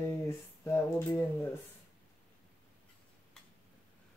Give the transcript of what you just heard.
That will be in this.